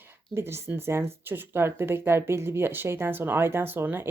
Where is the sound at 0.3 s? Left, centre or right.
Right.